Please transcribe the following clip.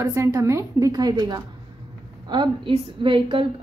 हमें दिखाई देगा। अब इस व्हीकल।